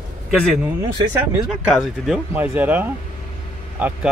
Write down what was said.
Quer dizer, não sei se é a mesma casa, entendeu? Mas era a